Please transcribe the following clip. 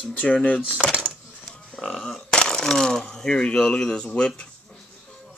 Some Tyranids. Oh, here we go. Look at this whip.